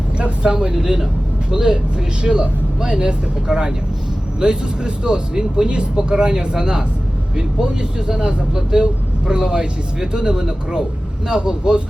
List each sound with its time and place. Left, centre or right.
0.2 s speech: right